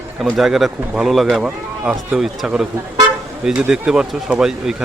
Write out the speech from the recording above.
কেন জায়গাটা খুব ভালো লাগে আমার, আসতেও ইচ্ছা করে খুব। এই যে দেখতে পাচ্ছ সবাই ওইখানে।